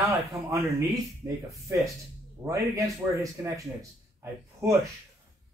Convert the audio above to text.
I come underneath, make a fist right against where his connection is. I push.